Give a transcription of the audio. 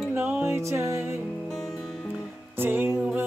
น้อยใจ จริงหรือ